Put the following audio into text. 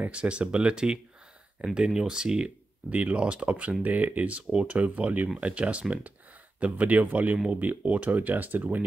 Accessibility, and then you'll see the last option there is auto volume adjustment. The video volume will be auto adjusted when